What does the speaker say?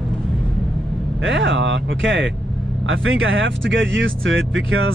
Yeah, okay. I think I have to get used to it because